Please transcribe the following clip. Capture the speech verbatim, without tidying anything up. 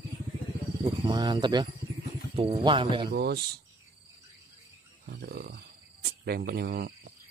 Uh, mantap ya. Tua sampean, Bos. Aduh. Lembeknya memang.